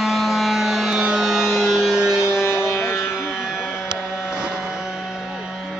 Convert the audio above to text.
(no speech)